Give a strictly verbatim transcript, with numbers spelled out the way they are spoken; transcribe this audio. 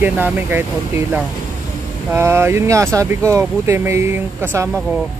Namin kahit onti lang. Uh, yun nga, sabi ko, buti may yung kasama ko.